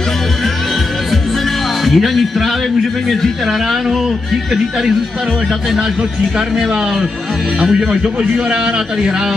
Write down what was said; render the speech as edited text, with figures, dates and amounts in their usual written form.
Snídaní v trávě můžeme mít zítra ráno, ti, kteří tady zůstanou až na ten náš noční karneval, a můžeme až do božího rána tady hrát.